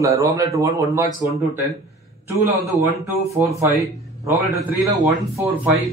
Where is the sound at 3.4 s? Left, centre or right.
Centre.